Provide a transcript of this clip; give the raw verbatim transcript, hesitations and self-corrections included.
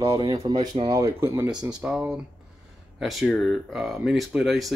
All the information on all the equipment that's installed. That's your uh, mini split A C.